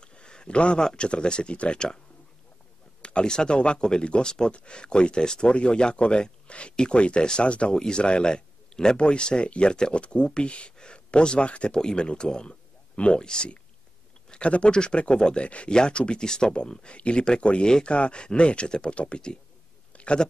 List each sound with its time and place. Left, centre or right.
0.0 s a sound: left
0.8 s speech: left
3.0 s speech: left
7.7 s speech: centre